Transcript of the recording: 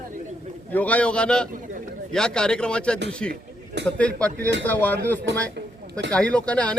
योगायोगानं या कार्यक्रमाच्या दिवशी सतेज पाटील यांचा वाढदिवस पण आहे, तर काही लोकांनी अनेक.